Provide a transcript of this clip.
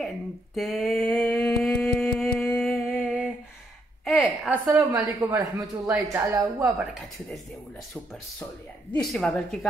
Gente. Assalamu alaikum wa rahmatullahi ta'ala wa barakatuh desde una super soleadísima Bélgica.